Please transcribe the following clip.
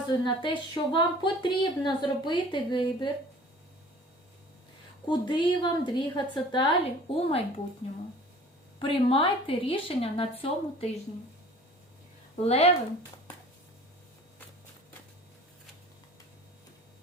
На те, що вам потрібно зробити вибір, куди вам двигатися далі у майбутньому. Приймайте рішення на цьому тижні. Леви.